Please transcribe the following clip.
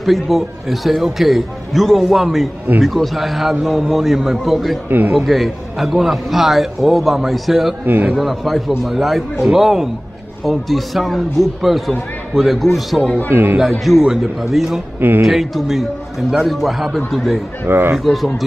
People and say, okay, you don't want me because I have no money in my pocket. Okay, I'm gonna fight all by myself. I'm gonna fight for my life alone until some good person with a good soul like you and the Padrino came to me. And that is what happened today. Because until